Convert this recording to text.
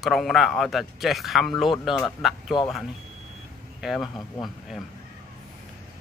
ក្រុងណាឲ្យតែចេះខំលោតដឹងតែដាក់ជាប់អានេះអែមបងប្អូនអែម។